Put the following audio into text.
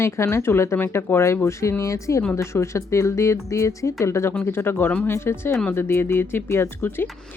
এখানে চুলাতে আমি একটা কড়াই বসিয়ে নিয়েছি, এর মধ্যে সরিষার তেল দিয়ে দিয়েছি। তেলটা যখন কিছুটা গরম হয়ে এসেছে এর মধ্যে দিয়ে দিয়েছি পেঁয়াজ কুচি।